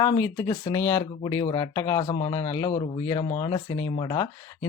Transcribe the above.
ஈத்துக்கு சினையாக இருக்கக்கூடிய ஒரு அட்டகாசமான நல்ல ஒரு உயரமான சினை மாடா.